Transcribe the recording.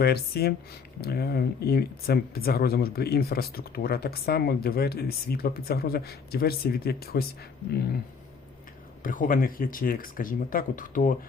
Диверсії, і це під загрозою може бути інфраструктура, так само світло під загрозою, диверсії від якихось прихованих ячеїк, скажімо так, от хто.